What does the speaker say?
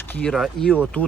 Шкіра, і отут.